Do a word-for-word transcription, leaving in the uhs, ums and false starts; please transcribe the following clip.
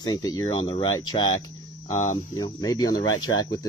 Think that you're on the right track. Um, you know, maybe on the right track with this.